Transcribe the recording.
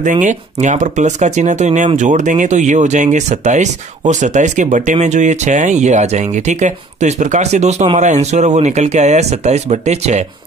देंगे, यहाँ पर प्लस का चिन्ह है तो इन्हें हम जोड़ देंगे तो ये हो जाएंगे 27 और 27 के बटे में जो ये 6 है ये आ जाएंगे, ठीक है। तो इस प्रकार से दोस्तों हमारा आंसर है वो निकल के आया है 27/6।